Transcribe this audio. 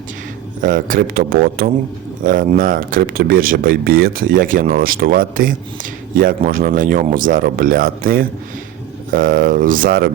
Криптоботом на криптобіржі Bybit, як його налаштувати, як можна на ньому заробляти.